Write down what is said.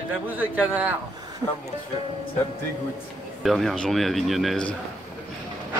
De la mousse de canard. Ah mon Dieu, ça me dégoûte. Dernière journée avignonnaise.